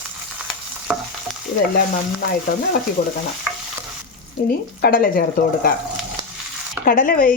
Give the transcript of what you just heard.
ഇതെല്ലാം നന്നായിട്ടൊന്ന് ഇളക്കി കൊടുക്കണം. ഇനി കടല ചേർത്ത് കൊടുക്കാം. കടല.